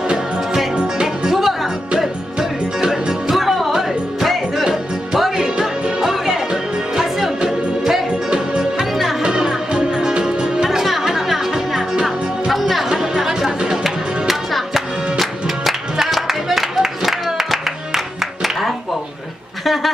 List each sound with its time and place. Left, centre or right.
1.0 s music: centre
2.8 s music: centre
3.3 s music: centre
5.1 s music: centre
8.1 s music: right
10.6 s music: centre
12.9 s music: centre
13.8 s music: centre
19.6 s duck: centre